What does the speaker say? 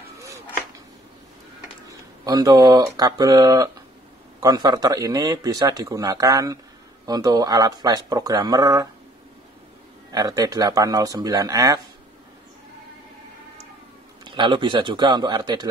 Untuk kabel konverter ini bisa digunakan untuk alat flash programmer RT809F, lalu bisa juga untuk RT8.